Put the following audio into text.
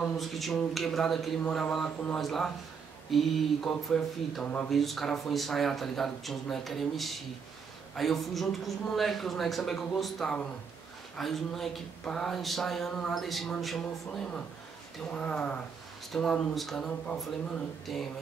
Uma música que tinha um quebrada que ele morava lá com nós lá. E qual que foi a fita? Uma vez os caras foram ensaiar, tá ligado? Tinha uns moleques que era MC. Aí eu fui junto com os moleques, os moleques sabiam que eu gostava, mano. Aí os moleques, pá, ensaiando nada, esse mano chamou, eu falei, mano, você tem uma música não, pá? Eu falei, mano, eu tenho.